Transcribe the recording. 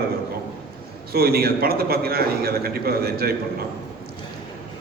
இருக்கும். ஸோ நீங்கள் அந்த படத்தை பார்த்தீங்கன்னா நீங்கள் அதை கண்டிப்பாக அதை என்ஜாய் பண்ணலாம்.